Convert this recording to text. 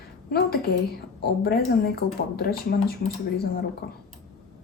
Ну, такий обрезаний колпак. До речі, в мене чомусь обрізана рука.